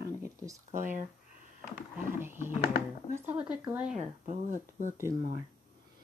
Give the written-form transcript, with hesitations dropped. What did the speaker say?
Trying to get this glare out of here. What's up with the glare? But we'll do more.